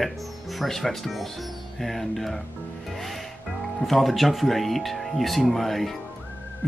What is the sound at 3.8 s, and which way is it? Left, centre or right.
Speech, centre.